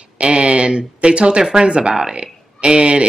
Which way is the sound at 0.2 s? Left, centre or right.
Right.